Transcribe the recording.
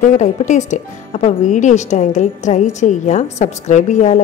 Type taste. അപ്പോൾ video ഇഷ്ടമെങ്കിൽ try ചെയ്യുക, സബ്സ്ക്രൈബ് ചെയ്യുക.